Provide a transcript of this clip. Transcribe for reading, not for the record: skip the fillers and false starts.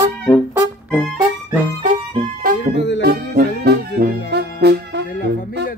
Irma de la Cruz, saludos de la familia.